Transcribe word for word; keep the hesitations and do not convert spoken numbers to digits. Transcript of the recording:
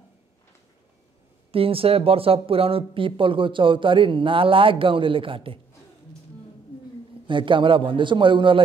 तिन सय वर्ष पुरानो पिपलको चौतारी नालायक गाउँलेले काटे। यहाँ क्यामेरा भन्दैछु मैले उनीहरूलाई।